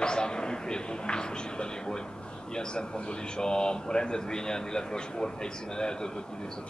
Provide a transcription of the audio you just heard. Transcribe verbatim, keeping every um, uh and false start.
Számú műfélyet fogunk biztosítani, hogy ilyen szempontból is a rendezvényen, illetve a sporthelyszínen eltöltött időszak.